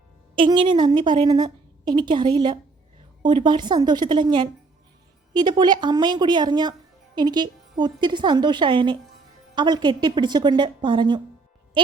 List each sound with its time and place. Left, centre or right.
0.3 s a woman's voice: centre